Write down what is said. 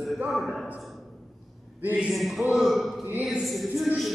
That govern it. These include the institution.